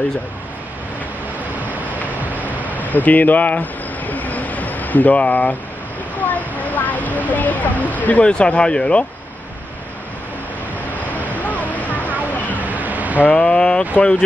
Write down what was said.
呢隻，你見唔見到啊？見到啊？龜佢話要咩？呢個要曬太陽咯。係啊，龜好中。